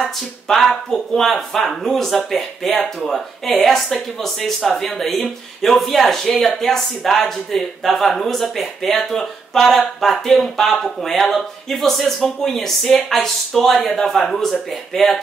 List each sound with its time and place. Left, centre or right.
0.0 s speech: centre